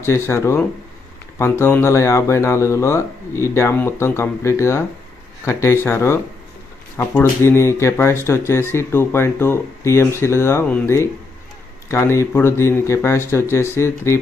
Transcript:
చేశారు. 1954లో ఈ డ్యామ్ మొత్తం కంప్లీట్గా కట్టేశారు. అప్పుడు దీని కెపాసిటీ వచ్చేసి 2.2 టీఎంసీలుగా ఉంది. కానీ ఇప్పుడు దీని కెపాసిటీ వచ్చేసి 3.